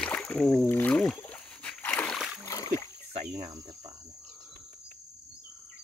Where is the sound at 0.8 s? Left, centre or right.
Centre.